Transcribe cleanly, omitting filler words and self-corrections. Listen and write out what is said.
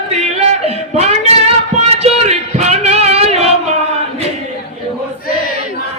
দিলে ভাঙে পাঁজর খানায়। মানিক হোসেন।